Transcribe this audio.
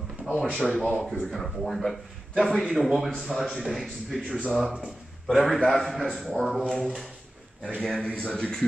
I won't show you all because they're kind of boring, but definitely need a woman's touch. You can hang some pictures up. But every bathroom has marble. And again, these jacuzzi.